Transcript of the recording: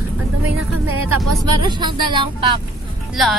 On the way na kami. Tapos meron siyang dalang pack lunch.